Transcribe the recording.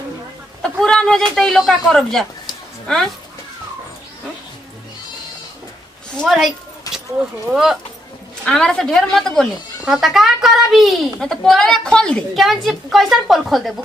तो पुरान हो जाई तो ई लोग का करब जा? हां। मोर है। ओहो, हमारा से ढेर मत बोली। हां त का करबी? नहीं तो पोलवे खोल दे। केवन चीज कैसन पोल खोल देबू?